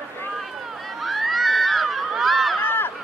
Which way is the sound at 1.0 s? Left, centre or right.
Centre.